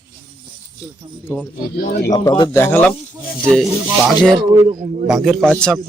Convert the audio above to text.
তো আপনাদের দেখালাম যে বাঘের পায়ের ছাপ।